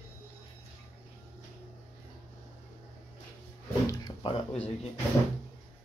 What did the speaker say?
Deixa eu apagar a luz aqui.